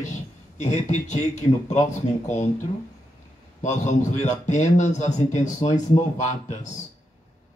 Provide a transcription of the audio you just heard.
E repetir que no próximo encontro nós vamos ler apenas as intenções novatas.